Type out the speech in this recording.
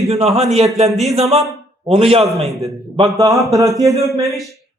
Günaha niyetlendiği zaman onu yazmayın dedi. Bak daha pratiğe dökmemiş.